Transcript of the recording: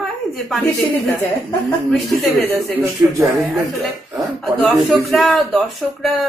হয় যে পানিতে বৃষ্টিতে ভেজা। বৃষ্টিতে ভেজা সিকোয়েন্স বৃষ্টির যে করতে হয়। আসলে arrangement-টা, হ্যাঁ, পানিতে দর্শকরা।